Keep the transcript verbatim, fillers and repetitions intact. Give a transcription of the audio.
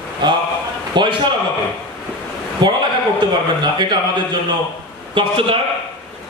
পয়সার অভাবে পড়ালেখা করতে পারবেন না, এটা আমাদের জন্য কষ্টদায়ক।